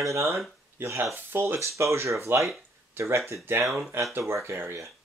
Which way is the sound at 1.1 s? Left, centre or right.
Right.